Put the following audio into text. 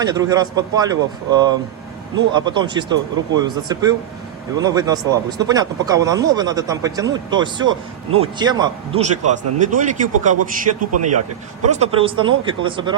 Другий раз підпалював, ну, а потім чисто рукою зацепив, і воно, видно, ослаблось. Ну, понятно, поки вона нове, треба там потягнути, то все. Ну, тема дуже класна. Недоліків поки вообще тупо ніяких. Просто при установці, коли собираєш.